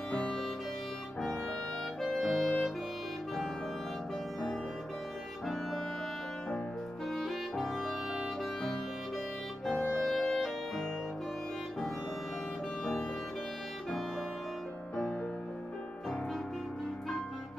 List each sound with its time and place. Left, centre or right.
0.1 s music: centre
2.0 s clarinet: centre
7.2 s music: centre